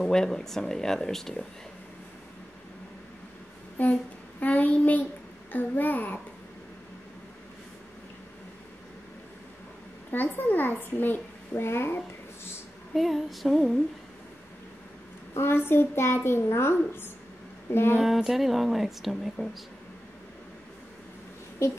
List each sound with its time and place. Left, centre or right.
0.0 s speech: centre
3.7 s a child's voice: left
10.1 s a child's voice: left
12.9 s speech: centre
15.3 s a child's voice: left
17.6 s a sound: left
17.9 s speech: centre
21.6 s a child's voice: left